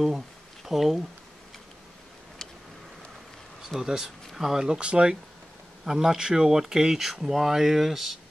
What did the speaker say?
Pole. So that's how it looks like. I'm not sure what gauge wires.